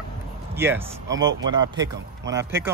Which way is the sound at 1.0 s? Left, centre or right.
Right.